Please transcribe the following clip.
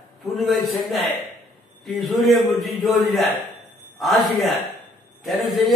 Puduvai Chennai D Suriyamoorthy ஜோதிடர் ஆசிரியர். தினசரி.